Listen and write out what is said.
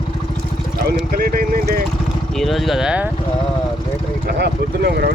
అవును, ఇంత లేట్ అయిందండి ఈరోజు కదా. లేట్. పొద్దున్న.